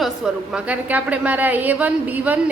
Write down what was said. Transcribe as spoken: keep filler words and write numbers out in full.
સ્વરૂપમાં, કારણ કે આપણે મારા એ વન, બી વન.